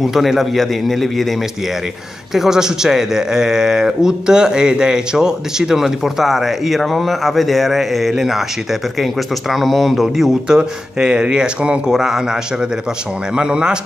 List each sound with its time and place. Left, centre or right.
0.0 s a man's voice: centre
2.3 s a man's voice: centre
11.9 s a man's voice: centre
13.4 s a man's voice: centre